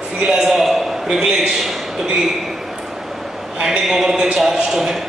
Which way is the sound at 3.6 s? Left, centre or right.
Centre.